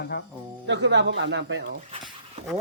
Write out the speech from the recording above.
ครับ โอ้ เจ้าขึ้นมาผมอาบน้ำไปเอา